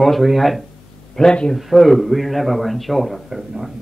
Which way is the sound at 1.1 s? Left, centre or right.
Centre.